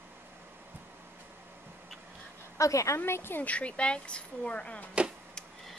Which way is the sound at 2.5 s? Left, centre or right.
Left.